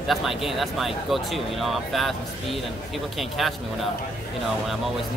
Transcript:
That's my game. That's my go-to. You know, I'm fast, I'm speed, and people can't catch me when I'm always.